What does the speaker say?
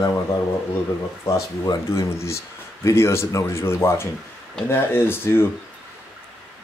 I want to talk about a little bit about the philosophy of what I'm doing with these videos that nobody's really watching, and that is to